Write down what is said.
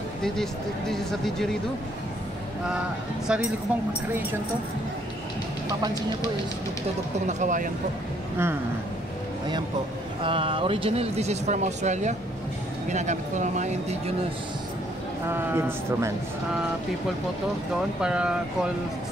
This is a didgeridoo. Sarili ko pong creation to. Papansin niyo po is dugtong-dugtong na kawayan po. Ayan po. Originally, this is from Australia. Ginagamit po ng mga indigenous instruments. People po to doon para call.